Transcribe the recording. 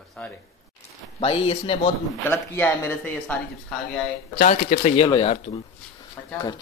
सारे। भाई इसने बहुत गलत किया है मेरे से, ये सारी चिप्स खा गया है। 50 की चिप्स है, ये लो यार तुम। 50।